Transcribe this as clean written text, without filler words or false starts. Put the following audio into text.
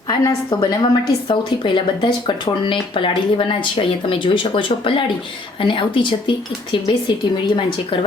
આ નાસ્તો બનાવવા માટે સૌથી પહેલાં બધા જ કઠોળને પલાળી લેવાના છે. અહીંયા તમે જોઈ શકો છો, પલાળી અને આવતી જતી 1થી 2 સીટી મીડિયમ આંચે કરવા.